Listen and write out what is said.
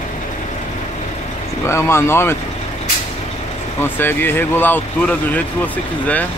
Aqui vai o manômetro. Você consegue regular a altura do jeito que você quiser.